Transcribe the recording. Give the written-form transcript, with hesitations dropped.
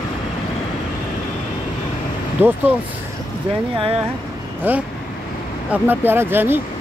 दोस्तों जैनी आया है अपना प्यारा जैनी।